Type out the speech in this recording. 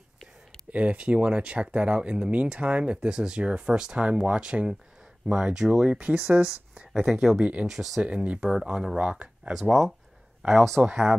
If you want to check that out in the meantime, if this is your first time watching my jewelry pieces, I think you'll be interested in the Bird on the Rock as well. I also have